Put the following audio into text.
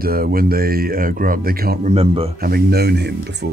When they grow up, they can't remember having known him before.